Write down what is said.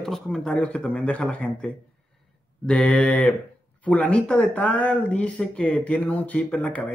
Otros comentarios que también deja la gente de fulanita de tal dice que tienen un chip en la cabeza.